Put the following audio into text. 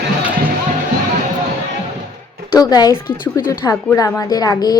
তো গাইস, কিছু কিছু ঠাকুর আমাদের আগে।